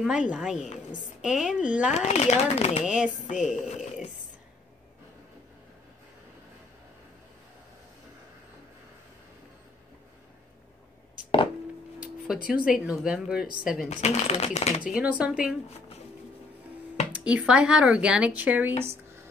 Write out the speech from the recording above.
My lions and lionesses. For Tuesday, November 17, 2020. You know something? If I had organic cherries,